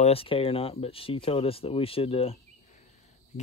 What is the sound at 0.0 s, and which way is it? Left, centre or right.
Speech, centre.